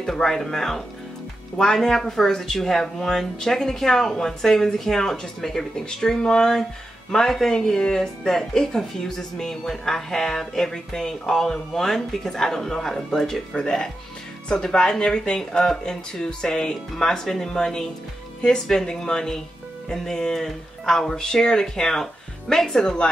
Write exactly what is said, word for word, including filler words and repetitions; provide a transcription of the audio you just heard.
The right amount. YNAB prefers that you have one checking account, one savings account, just to make everything streamlined. My thing is that it confuses me when I have everything all in one because I don't know how to budget for that. So dividing everything up into, say, my spending money, his spending money, and then our shared account makes it a lot.